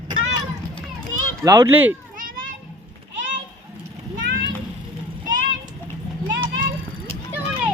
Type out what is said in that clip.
Loudly. 7, 8, 9, 10, 11, 12.